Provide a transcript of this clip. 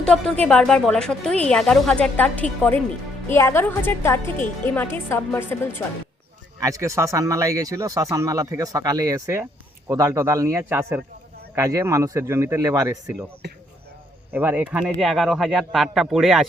দপ্তরকে বারবার বলা সত্ত্বেও এই 11,000 তার ঠিক করেননি। এই 11,000 তার থেকেই এ মাঠে সাবমার্সেবল চলে। আজকে শ্মশান মেলায় গেছিলো, শ্মশান মেলা থেকে সকালে এসে কোদাল টোদাল নিয়ে চাষের কাজে মানুষের জমিতে লেবার এসেছিল। এবার এখানে যে 11,000 তারটা পড়ে আছে।